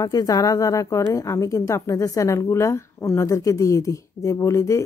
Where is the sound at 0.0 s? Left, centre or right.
Left.